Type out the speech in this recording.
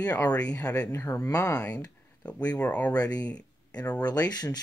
Already had it in her mind that we were already in a relationship.